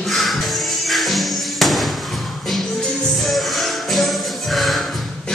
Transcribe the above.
When you say you just a friend.